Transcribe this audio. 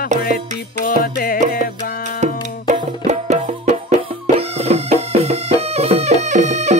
টিপতে বাওঁ।